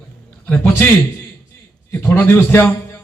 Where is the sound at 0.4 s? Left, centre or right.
Centre.